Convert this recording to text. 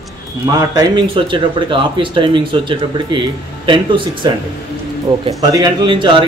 మా టైమింగ్స్ వచ్చేటప్పటికి, office timings వచ్చేటప్పటికి 10 to 6 అండి. ఓకే. 10 గంటల నుంచి 6.